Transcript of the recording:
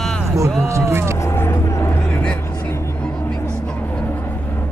Very rare to see ball being stopped.